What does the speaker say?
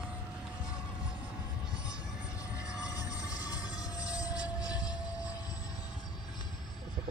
Ich habe